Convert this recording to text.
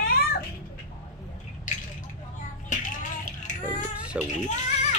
Sweet.